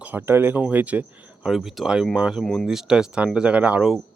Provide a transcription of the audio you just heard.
ঘরটা এরকম হয়েছে। আর ওই ভিতর আর মন্দিরটা স্থানটা জায়গাটা আরও।